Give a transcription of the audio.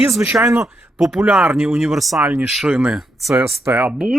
І, звичайно, популярні універсальні шини CST Abus.